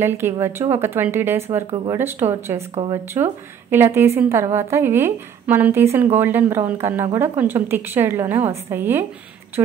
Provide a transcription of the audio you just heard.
పిల్లలకి ఇవ్వచ్చు. ఒక 20 డేస్ వరకు కూడా స్టోర్ చేసుకోవచ్చు. ఇలా తీసిన తర్వాత ఇవి మనం తీసిన గోల్డెన్ బ్రౌన్ కన్నా కూడా కొంచెం థిక్ షేడ్లోనే వస్తాయి.